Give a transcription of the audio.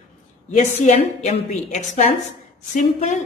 SNMP expands simple